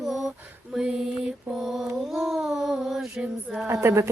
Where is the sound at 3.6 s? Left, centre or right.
Right.